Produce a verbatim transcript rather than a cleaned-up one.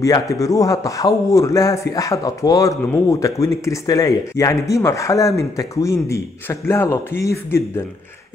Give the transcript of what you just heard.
بيعتبروها تحور لها في أحد أطوار نمو وتكوين الكريستالية، يعني دي مرحلة من تكوين دي، شكلها لطيف جدا.